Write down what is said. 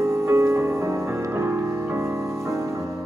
(no speech)